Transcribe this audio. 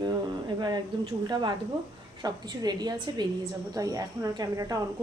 এবার একদম চুলটা বাঁধবো, সব কিছু রেডি আছে, বেরিয়ে যাবো। তাই এখন আর ক্যামেরাটা অন।